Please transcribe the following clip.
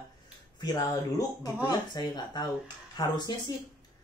viral dulu gitu ya, saya nggak tahu. Harusnya sih.